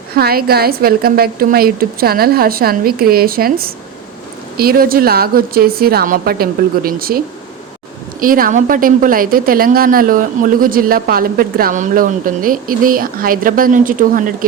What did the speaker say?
Hi guys, welcome back to my YouTube channel Harshanvi Creations. ఈరోజు log వచ్చేసి Ramappa temple గురించి. ఈ రామప్ప టెంపుల్ అయితే తెలంగాణలో ములుగు జిల్లా పాలంపేట గ్రామంలో ఉంటుంది. ఇది హైదరాబాద్ నుంచి 200.